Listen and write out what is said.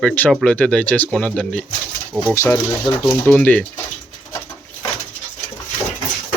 పెట్ షాప్లో అయితే దయచేసి కొనొద్దండి. ఒక్కొక్కసారి రిజల్ట్ ఉంటుంది.